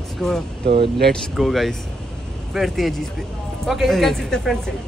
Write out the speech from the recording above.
तो let's go guys, बैठते हैं जी इस पे। Okay, you can sit the front side.